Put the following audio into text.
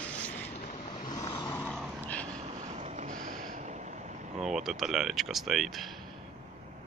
Ну вот эта лялечка стоит.